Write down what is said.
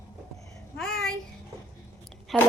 Hi. Hello.